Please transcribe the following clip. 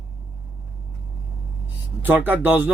সরকার 10।